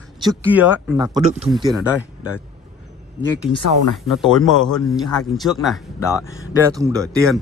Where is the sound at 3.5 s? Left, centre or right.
Left.